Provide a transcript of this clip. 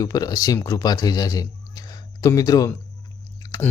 ઉપર અસીમ કૃપા થઈ જાય છે. તો મિત્રો.